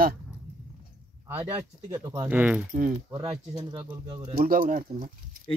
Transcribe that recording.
Aadaa achitti gad dhokaasaa. Warra achi sanirraa golgaa godhaa. Golgaa godhaa jirti.